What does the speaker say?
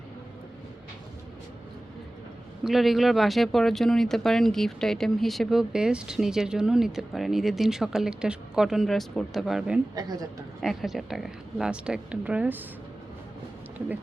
এগুলো রেগুলার বাসায় পরার জন্য নিতে পারেন, গিফট আইটেম হিসেবেও বেস্ট, নিজের জন্য নিতে পারেন। ঈদের দিন সকালে একটা কটন ড্রেস পরতে পারবেন। 1000 টাকা। 1000 টাকা। লাস্ট একটা ড্রেস।